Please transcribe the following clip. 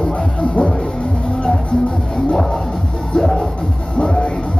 And 3, 1, 2, 3.